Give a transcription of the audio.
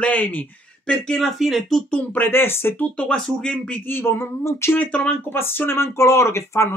Problemi, perché alla fine è tutto un pretesto, è tutto quasi un riempitivo, non ci mettono manco passione, manco loro che fanno.